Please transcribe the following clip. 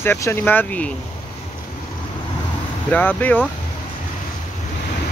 Reception ni Mavi. Grabe oh.